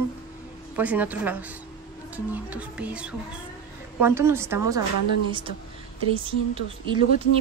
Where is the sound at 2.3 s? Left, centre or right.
Centre.